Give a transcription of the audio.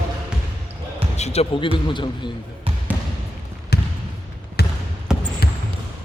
진짜 보기 드문 장면인데.